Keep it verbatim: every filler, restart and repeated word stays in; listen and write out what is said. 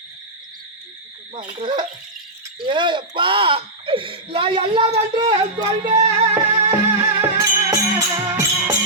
ஏ அப்பா, நான் எல்லாம் என்று சொல்வேன்.